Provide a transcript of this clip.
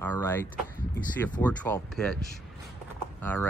All right, you can see a 412 pitch. All right.